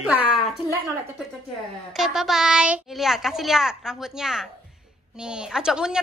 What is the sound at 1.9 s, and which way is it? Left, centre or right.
A child's voice, centre.